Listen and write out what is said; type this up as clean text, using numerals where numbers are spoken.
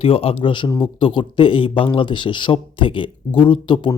আগ্রাসন মুক্ত করতে এই বাংলাদেশের সব থেকে গুরুত্বপূর্ণ।